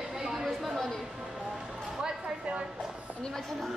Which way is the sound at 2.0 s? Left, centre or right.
Centre.